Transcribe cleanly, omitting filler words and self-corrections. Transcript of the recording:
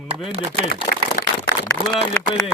నువ్వేం చెప్పేది? నువ్వు నాకు చెప్పేది.